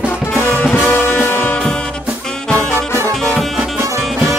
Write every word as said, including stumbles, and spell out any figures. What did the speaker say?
(no speech)